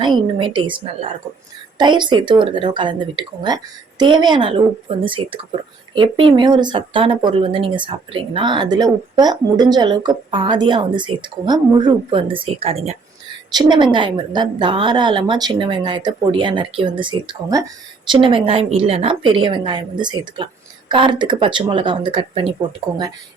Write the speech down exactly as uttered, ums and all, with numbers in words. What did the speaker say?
இன்னுமே டேஸ்ட் நல்லாயிருக்கும். தயிர் சேர்த்து ஒரு தடவை கலந்து விட்டுக்கோங்க. தேவையான அளவு உப்பு வந்து சேர்த்துக்க போகிறோம். எப்பயுமே ஒரு சத்தான பொருள் வந்து நீங்கள் சாப்பிட்றீங்கன்னா அதில் உப்பை முடிஞ்ச அளவுக்கு பாதியாக வந்து சேர்த்துக்கோங்க. முழு உப்பு வந்து சேர்க்காதீங்க. சின்ன வெங்காயம் இருந்தால் தாராளமாக சின்ன வெங்காயத்தை பொடியாக நறுக்கி வந்து சேர்த்துக்கோங்க. சின்ன வெங்காயம் இல்லைன்னா பெரிய வெங்காயம் வந்து சேர்த்துக்கலாம். காரத்துக்கு பச்சை மிளகா வந்து கட் பண்ணி போட்டுக்கோங்க.